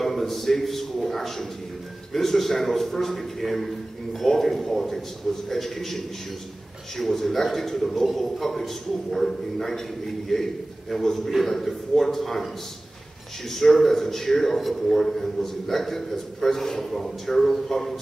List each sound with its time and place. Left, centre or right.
0.0 s a man's voice: centre
13.5 s a man's voice: centre